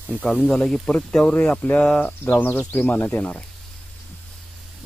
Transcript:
आणि काढून झाला की परत त्यावर आपल्या द्रावणाचा स्प्रे मारण्यात येणार आहे.